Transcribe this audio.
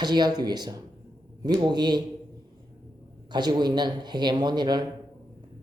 차지하기 위해서 미국이 가지고 있는 헤게모니를.